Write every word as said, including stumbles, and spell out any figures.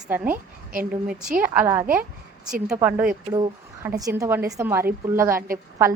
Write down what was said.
ఎండుమిర్చి, అలాగే చింతపండు. ఎప్పుడు అంటే చింతపండు వేస్తే మరీ పుల్లగా అంటే పల్లి.